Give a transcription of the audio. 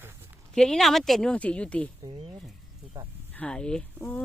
เขียดอีนางมันเต้นอยู่จั่งซี้อยู่ติ เต้นคือกัน หาย โอ้